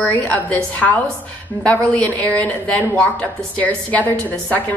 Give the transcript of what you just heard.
Of this house. Beverly and Aaron then walked up the stairs together to the second